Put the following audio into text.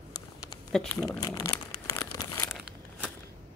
But you know what I mean.